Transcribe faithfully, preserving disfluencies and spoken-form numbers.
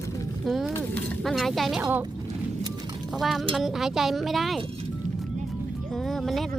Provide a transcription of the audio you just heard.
อืมมันหายใจไม่ออก เพราะว่ามันหายใจไม่ได้ เออ มันแน่น